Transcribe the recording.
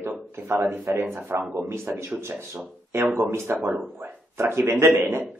Che fa la differenza fra un gommista di successo e un gommista qualunque, tra chi vende bene.